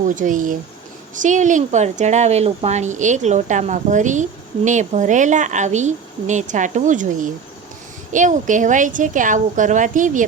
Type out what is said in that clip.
જોઈએ. શિવલિંગ પર ચડાવેલું પાણી એક લોટામાં ભરીને ભરેલા આવીને છાંટવું જોઈએ. એવું કહેવાય છે કે આવું કરવાથી.